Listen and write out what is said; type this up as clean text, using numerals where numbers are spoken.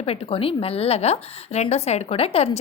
పెట్టుకొని మెల్లగా రెండో సైడ్ కూడా టర్న్.